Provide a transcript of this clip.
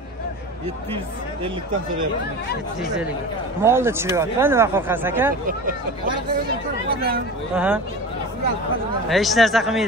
750 dan so'rayapti. 750. Molni tushiryapti, nima qo'rqasiz aka? Aha. Hech narsa qilmaydi.